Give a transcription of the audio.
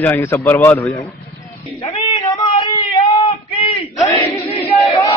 जाएंगे, सब बर्बाद हो जाएंगे। जमीन हमारी आपकी नहीं किसी के।